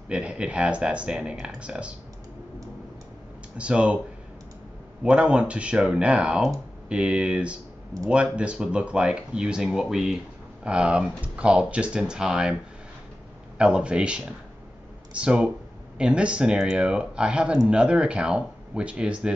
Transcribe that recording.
It has that standing access. So what I want to show now is what this would look like using what we call just-in-time elevation. So in this scenario, I have another account, which is this